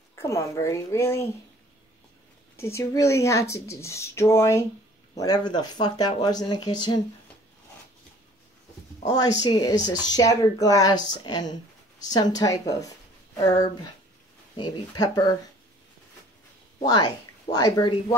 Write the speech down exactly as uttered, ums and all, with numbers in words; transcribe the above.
Come on, Birdie, really? Did you really have to destroy whatever the fuck that was in the kitchen? All I see is a shattered glass and some type of herb, maybe pepper. Why? Why, Birdie? Why?